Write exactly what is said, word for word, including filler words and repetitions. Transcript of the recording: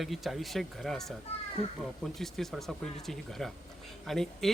लागीं चाळीशेक घरां आसात. खूब पंचवीस तीस वर्सां पयलींची ही घरां आनी एक.